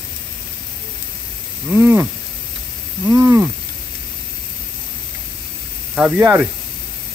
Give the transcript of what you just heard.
Χαβιάρι.